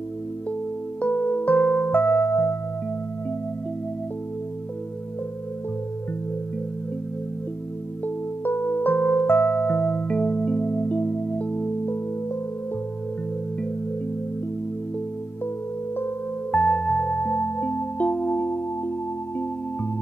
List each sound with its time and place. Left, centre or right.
1.0 s music: left
8.5 s music: left
16.5 s music: centre